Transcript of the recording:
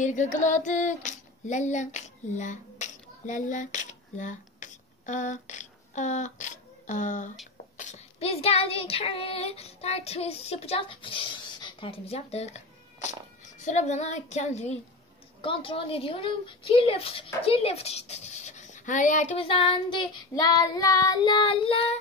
Gıgıladık. La la la la la la a a a. Biz geldik. Tertemiz yapacağız. Tertemiz yaptık. Sıra bana geldi. Kontrol ediyorum. Kirli kirli. Her yer temizlendi. La la la la.